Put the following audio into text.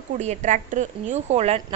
கூடிய tractor new Holland.